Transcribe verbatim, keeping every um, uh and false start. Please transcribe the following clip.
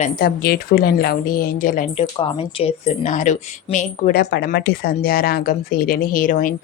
అంతా beautiful and lovely Angel అంటూ comment చేస్తున్నారు. మీకు కూడా పడమటి సంధ్యారాగం సీరియల్ హీరోయిన్.